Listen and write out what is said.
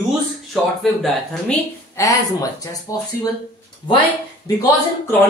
Use shortwave diathermy as much as possible. Why? Because in chronic